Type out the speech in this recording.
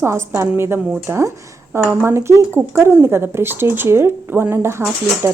Sauce pan మీద మూత. మనకి కుక్కర్ ఉంది కదా, ప్రెస్టేజ్ 1.5 లీటర్.